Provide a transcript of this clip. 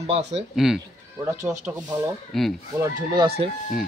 লম্বা আছে। ওটা চসটা খুব ভালো। গলার ঝুলো আছে।